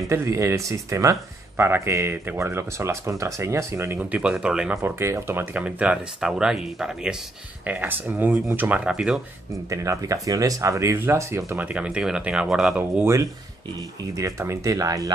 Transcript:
El sistema para que te guarde lo que son las contraseñas y no hay ningún tipo de problema porque automáticamente la restaura, y para mí es mucho más rápido tener aplicaciones, abrirlas y automáticamente que me la tenga guardado Google y directamente la